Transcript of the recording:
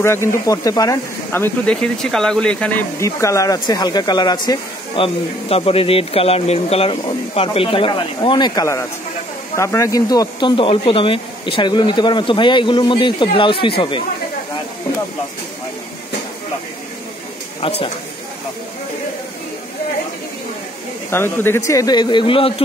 কিন্তু পরতে পারেন। আমি একটু দেখিয়ে দিচ্ছি কালারগুলি। এখানে ডিপ কালার আছে, হালকা কালার আছে, তারপরে red colour, maroon colour, purple colour, অনেক কালার আছে। তো আপনারা কিন্তু অত্যন্ত অল্প দামে এই শাড়িগুলো নিতে পারবেন। তো ভাইয়া, এগুলোর মধ্যে তো ব্লাউজ পিস হবে? আচ্ছা, আমি একটু দেখেছি এগুলো একটু।